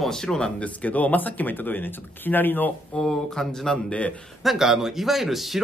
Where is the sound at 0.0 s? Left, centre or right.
Centre.